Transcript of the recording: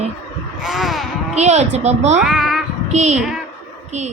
কি হয়েছে বাবা? কি কি?